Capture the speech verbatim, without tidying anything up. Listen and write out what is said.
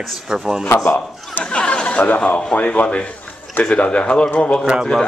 Performance. 汉堡。大家好，欢迎光临，谢谢大家。Hello everyone, welcome once again to.